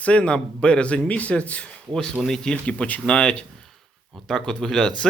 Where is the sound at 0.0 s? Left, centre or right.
Left.